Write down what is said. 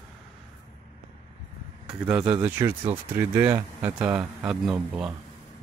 Когда ты это чертил в 3D, это одно было.